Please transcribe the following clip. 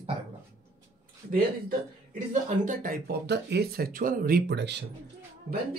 Spirogyra. Where is the, it is the another type of the asexual reproduction. When we